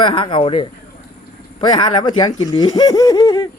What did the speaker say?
หักเอาเด้ ไปหาแล้วมาเถียงกินดี